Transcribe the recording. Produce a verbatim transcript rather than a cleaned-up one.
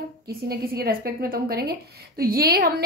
किसी न किसी के रेस्पेक्ट में तो हम करेंगे। तो ये हमने।